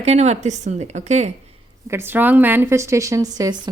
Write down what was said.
ఎవరికైనా వర్తిస్తుంది. ఓకే, ఇక్కడ స్ట్రాంగ్ మేనిఫెస్టేషన్స్ చేస్తున్నారు.